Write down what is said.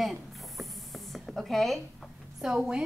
Okay? So when